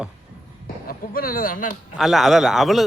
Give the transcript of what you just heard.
അപ്പൂപ്പനല്ലത് അണ്ണൻ. അല്ല, അതല്ല, അവള്.